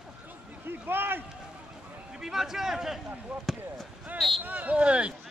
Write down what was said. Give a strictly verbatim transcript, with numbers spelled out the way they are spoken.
Ej!